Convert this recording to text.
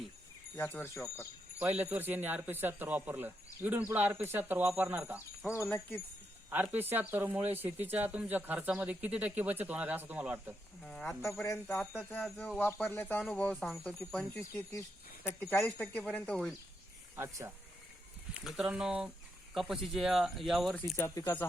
याच वर्षी वापर. पहिल्याच वर्षी यांनी RPS 76 वापरलं. इडून पुढे RPS 76 वापरणार का? हो, नक्कीच. RPS 76 मुळे शेतीच्या तुमच्या खर्चामध्ये किती टक्के बचत होणार आहे असं तुम्हाला वाटतं? आतापर्यंत आताचा जो वापरल्याचा अनुभव सांगतो की 25 ते 30%, 40% पर्यंत होईल. अच्छा मित्रांनो, कपाशीच्या या वर्षीच्या पिकाचा.